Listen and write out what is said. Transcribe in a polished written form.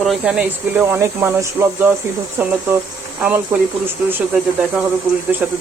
ওইখানে স্কুলে অনেক মানুষ, লজ্জা ফিল হচ্ছে। আমরা তো আমল করি পুরুষ পুরুষের সাথে দেখা হবে, পুরুষদের সাথে।